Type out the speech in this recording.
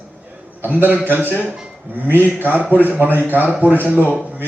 అందరం కలిసే మీ కార్పొరేషన్, మన ఈ కార్పొరేషన్లో.